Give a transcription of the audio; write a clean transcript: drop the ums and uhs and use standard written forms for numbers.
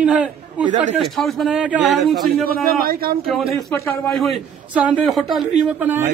है, उस पर गेस्ट हाउस बनाया गया है, अरुण सिंह ने बनाया, क्यों नहीं उस पर कार्रवाई हुई? सामने होटल में बनाया।